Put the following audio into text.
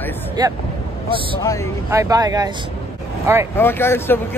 Yep. Bye. All right, bye, guys. All right. All right, guys, so we're